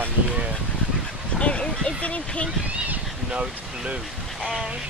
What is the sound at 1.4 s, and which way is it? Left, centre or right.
Speech, left.